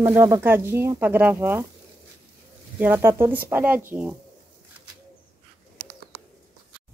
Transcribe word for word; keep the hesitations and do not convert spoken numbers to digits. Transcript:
Mandou uma bancadinha pra gravar. E ela tá toda espalhadinha.